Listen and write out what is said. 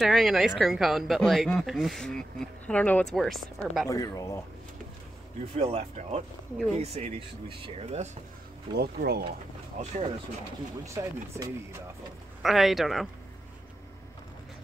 Sharing an ice cream cone, but like, I don't know what's worse or better. Look at Rolo. Do you feel left out? You. Okay, Sadie, should we share this? Look, Rolo. I'll share this with you too. Which side did Sadie eat off of? I don't know.